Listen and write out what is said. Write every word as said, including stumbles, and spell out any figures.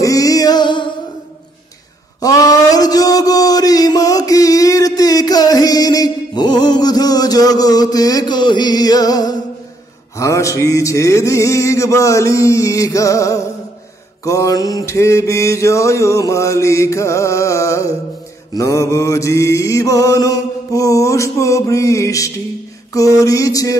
হিয়া। আর্য গরিমা কীর্তি কাহিনী মুগ্ধ জগতে কহিয়া, হাসিছে দিগ বালিকা কণ্ঠে বিজয় মালিকা, নবজীবন পুষ্প বৃষ্টি করিছে।